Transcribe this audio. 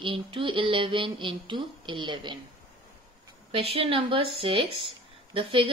into 11 into 11. Question number 6. The figure